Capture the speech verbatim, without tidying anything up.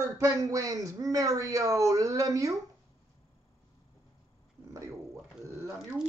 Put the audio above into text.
Penguins, Mario Lemieux. Mario Lemieux.